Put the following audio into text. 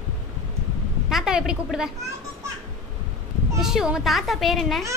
தாத்தாவை எப்படி கூப்பிடுவ? விஷு, உங்க தாத்தா பேர் என்ன?